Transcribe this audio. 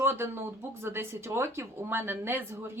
Жоден ноутбук за 10 років у мене не згорів.